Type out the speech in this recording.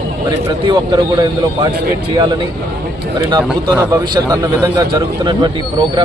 మరి ప్రతి ఒక్కరు కూడా ఇందులో పార్టిసిపేట్ చేయాలని, మరి నా భూతో నా భవిష్యత్ అన్న విధంగా జరుగుతున్నటువంటి ప్రోగ్రామ్.